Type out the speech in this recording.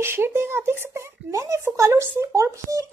Shade देगा। आप देख सकते हैं मैंने फोकालोर से और भी।